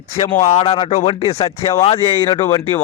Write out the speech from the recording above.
సత్యము ఆడనటువంటి సత్యవాది అయినటువంటి.